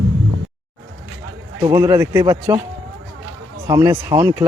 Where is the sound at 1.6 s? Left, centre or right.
Centre.